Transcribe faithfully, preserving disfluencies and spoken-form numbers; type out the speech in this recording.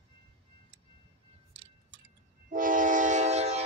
(no speech)